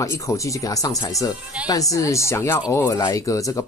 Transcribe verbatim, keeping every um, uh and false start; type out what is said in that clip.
一口气就给它上彩色，但是想要偶尔来一个这个。